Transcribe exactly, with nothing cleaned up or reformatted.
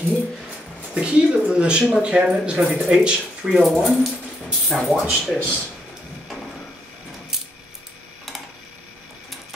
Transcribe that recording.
The key to the Schindler cabinet is gonna be the H three oh one. Now watch this.